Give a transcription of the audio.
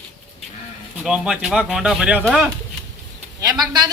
ગામમાં ચેવા ગોંડા ભર્યા છે. એ મગના.